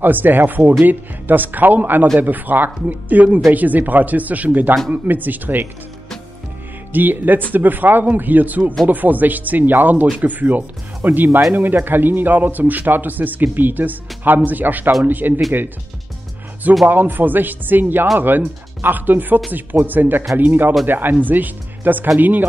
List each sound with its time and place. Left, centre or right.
0.0 s a man's voice: right
6.9 s a man's voice: right
16.8 s a man's voice: right